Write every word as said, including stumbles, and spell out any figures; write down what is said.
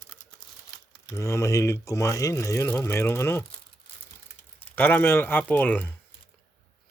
Mga mahilig kumain. Ayun oh, mayroong ano. Caramel apple.